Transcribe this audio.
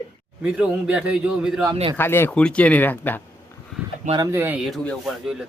મિત્રો, હું બેઠો જો મિત્રો, આમને ખાલી અહીં ખુરચી નહીં રાખતા. મારે આમ જો અહીં હેઠું બે ઉપર જોઈ લો.